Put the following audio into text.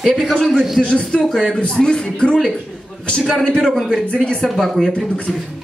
Я прихожу, он говорит, ты жестокая. Я говорю, в смысле, кролик? Шикарный пирог. Он говорит, заведи собаку, я приду к тебе.